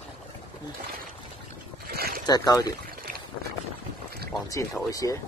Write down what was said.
再高一点，往镜头一些。